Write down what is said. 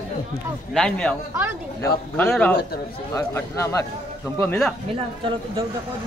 Line में आओ, खड़े रहो, हटना मत। तुमको मिला? मिला, चलो तो जाओ।